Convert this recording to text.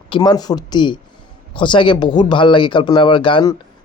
কিমান ফূৰ্তি। সঁচাকৈ বহুত ভাল লাগে কল্পনা ৰাভাৰ গান।